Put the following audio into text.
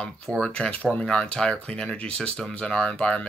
for transforming our entire clean energy systems and our environment.